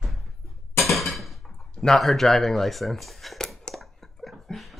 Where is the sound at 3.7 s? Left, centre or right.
Centre.